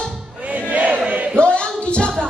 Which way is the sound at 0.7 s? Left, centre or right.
Right.